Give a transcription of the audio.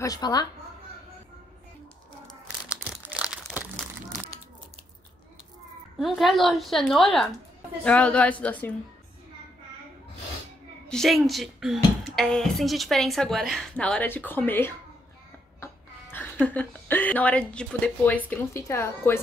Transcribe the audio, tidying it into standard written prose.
Pode falar? Não quer doce de cenoura? Eu adoro esse docinho. Gente, senti diferença agora na hora de comer. Na hora de, tipo, depois, que não fica coisa.